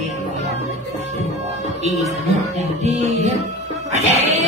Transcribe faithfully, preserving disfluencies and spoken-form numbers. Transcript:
Ini jadi.